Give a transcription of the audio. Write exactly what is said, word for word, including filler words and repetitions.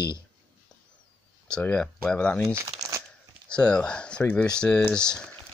So yeah, whatever that means. So, three boosters.